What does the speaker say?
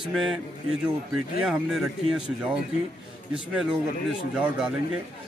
इसमें ये जो पेटियां हमने रखी हैं सुझाव की, इसमें लोग अपने सुझाव डालेंगे।